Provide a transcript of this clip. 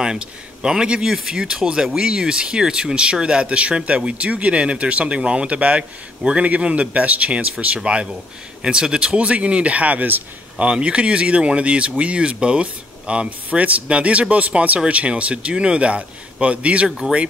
But I'm going to give you a few tools that we use here to ensure that the shrimp that we do get in, if there's something wrong with the bag, we're going to give them the best chance for survival. And so the tools that you need to have is, you could use either one of these. We use both. Fritz, now these are both sponsored by our channel, so do know that. But these are great.